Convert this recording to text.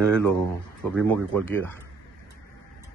Lo mismo que cualquiera.